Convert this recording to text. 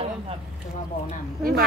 แต่ว่าบ่อน้ำ